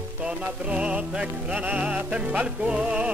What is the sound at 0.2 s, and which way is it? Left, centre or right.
Music, right.